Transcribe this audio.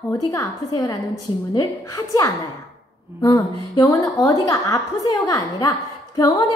어디가 아프세요라는 질문을 하지 않아요. 영어는 어디가 아프세요가 아니라 병원에